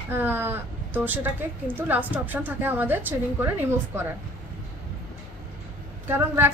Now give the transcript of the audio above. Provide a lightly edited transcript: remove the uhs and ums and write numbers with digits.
তো সেটাকে কিন্তু লাস্ট অপশান থাকে আমাদের থ্রেডিং করে রিমুভ করার, কারণ।